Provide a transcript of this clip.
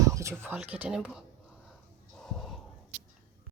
কিছু ফল কেটে নেব।